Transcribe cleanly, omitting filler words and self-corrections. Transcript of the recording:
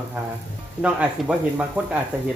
ค่ะพี่น้องอาจสิบ่เห็นบางคนก็อาจจะเห็น